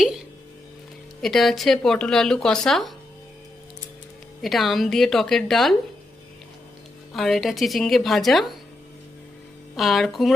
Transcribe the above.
এটা আছে পটল আলু কষা, এটা আম দিয়ে টকের ডাল, আর এটা চিচিঙ্গে ভাজা, আর কুমড়ো।